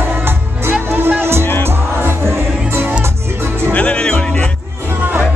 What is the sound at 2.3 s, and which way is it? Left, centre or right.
Music, right.